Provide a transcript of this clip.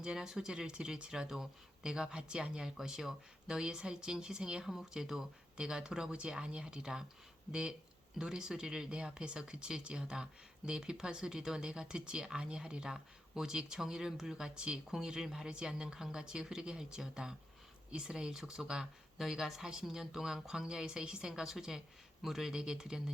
번제나 소제를 드릴지라도 내가 받지 아니할 것이요 너희의 살찐 희생의 화목제도 내가 돌아보지 아니하리라. 내 노랫소리를 내 앞에서 그칠지어다. 내 비파소리도 내가 듣지 아니하리라. 오직 정의를 물같이 공의를 마르지 않는 강같이 흐르게 할지어다. 이스라엘 족속아, 너희가 40년 동안 광야에서 희생과 소제물을 내게 드렸느냐.